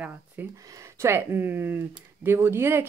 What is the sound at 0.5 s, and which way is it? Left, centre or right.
Speech, right.